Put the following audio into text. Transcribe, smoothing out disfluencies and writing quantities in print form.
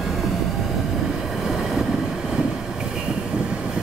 (no speech)